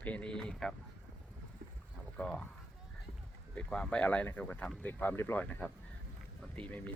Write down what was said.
เพณีครับ แล้วก็ ด้วยความไว้อะไรนะครับก็ทำด้วยความเรียบร้อยนะครับ ดนตรีไม่มี